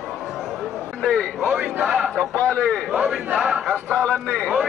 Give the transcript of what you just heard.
చెప్పాలి కష్టాలన్నీ.